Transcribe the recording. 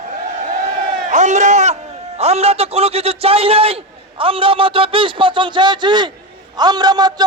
আমরা তো কোনো কিছু চাই নাই, আমরা মাত্র 20% চেয়েছি, আমরা মাত্র।